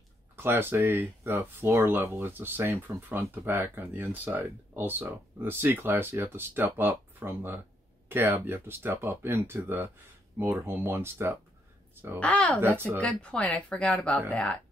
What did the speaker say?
Class A, the floor level is the same from front to back on the inside also. The C class, you have to step up from the cab, you have to step up into the motorhome one step. So oh, that's a good point. I forgot about that.